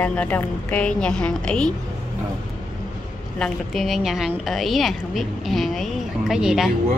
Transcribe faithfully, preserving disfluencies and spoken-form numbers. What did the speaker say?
Đang ở trong cái nhà hàng Ý. Ờ. Lần đầu tiên ăn nhà hàng ở Ý nè, không biết nhà hàng Ý có gì đây.